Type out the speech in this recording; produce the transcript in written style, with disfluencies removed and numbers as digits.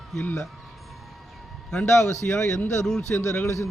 இல்லை. ரெண்டாவது விஷயம், எந்த ரூல்ஸ் எந்த ரெகுலேஷன்.